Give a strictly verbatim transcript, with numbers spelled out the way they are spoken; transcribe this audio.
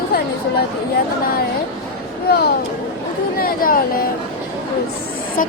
ဖန်နေဆိုလည်းဒီအရန်သနာတယ်ပြီးတော့ဦးထုနဲ့ကြတော့လဲဟိုဇက်